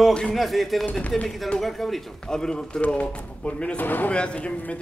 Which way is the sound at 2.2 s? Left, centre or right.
Centre.